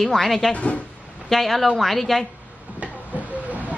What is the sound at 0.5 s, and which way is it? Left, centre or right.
Speech, left.